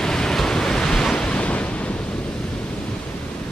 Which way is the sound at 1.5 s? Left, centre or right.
Left.